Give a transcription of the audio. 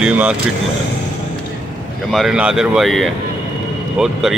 Market में। हमारे नादिर भाई हैं, बहुत करीब।